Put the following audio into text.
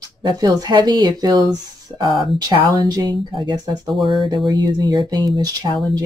That feels heavy. It feels challenging. I guess that's the word that we're using. Your theme is challenging.